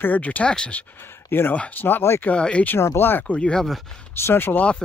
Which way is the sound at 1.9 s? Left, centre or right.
Left.